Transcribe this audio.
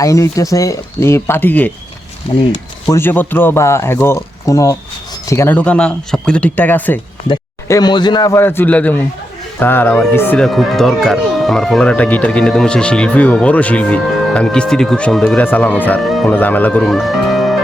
আইন হইতেছে পার্টিকে মানে পরিচয়পত্র বা এগো কোনো ঠিকানা ঠোকানা সব কিছু ঠিকঠাক আছে। দেখ। এই মজিনা ফারে তুললা দেবো। স্যার, আমার কিস্তিটা খুব দরকার। আমার ফোলার একটা গিটার কিনে তুমি, সে শিল্পী ও বড় শিল্পী। আমি কিস্তিটি খুব সুন্দর করে চালামো স্যার, কোনো ঝামেলা করুম না।